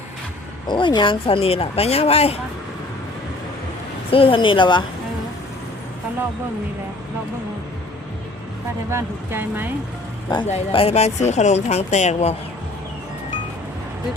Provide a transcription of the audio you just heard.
โอ้ยยางสนีละไปย่างไป ซื้อสนีละวะ เออ ก็ลอกเบิ้งนี่แหละลอกเบิ้ง ป้าไทยบ้านถูกใจไหม ไปไปบ้านซื้อขนมถังแตกบ่ ซื้อ